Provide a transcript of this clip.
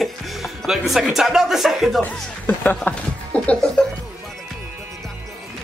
Like the second time, not the second time.